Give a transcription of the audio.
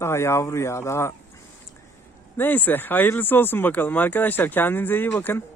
Daha yavru ya daha. Neyse, hayırlısı olsun bakalım arkadaşlar. Kendinize iyi bakın.